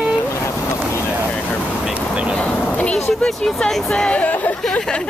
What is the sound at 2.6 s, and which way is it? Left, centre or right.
Speech, left.